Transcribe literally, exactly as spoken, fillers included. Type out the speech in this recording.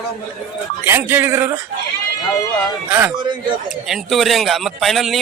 ಹೆಂಗ್ ಕೇಳಿದ್ರು ಅವ್ರು? ಹಾ, ಎಂಟೂವರೆ ಹಂಗ. ಮತ್ ಫೈನಲ್.